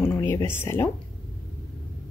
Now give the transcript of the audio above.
ሆኖ ነው የበሰለው።